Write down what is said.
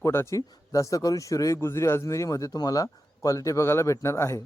कोटाची. जास्त करून शिरोई, गुजरी, अजमेरीमध्ये तुम्हाला क्वालिटी बघायला भेटणार आहे.